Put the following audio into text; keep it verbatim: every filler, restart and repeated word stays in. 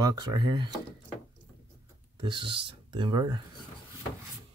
Box right here. This is the inverter.